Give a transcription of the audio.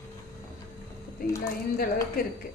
பார்த்தீங்களா, இந்த அளவுக்கு இருக்குது.